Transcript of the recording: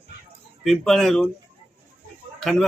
पिंपळनेरहून Khandwa.